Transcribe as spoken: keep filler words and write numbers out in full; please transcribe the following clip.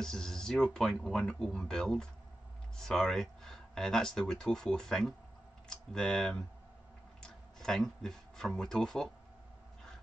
This is a zero point one ohm build. Sorry, uh, that's the Wotofo thing. The um, thing the, from Wotofo.